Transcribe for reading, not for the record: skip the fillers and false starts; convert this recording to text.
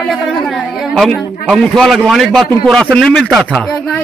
अंगूठवा लगवाने के बाद तुमको राशन नहीं मिलता था?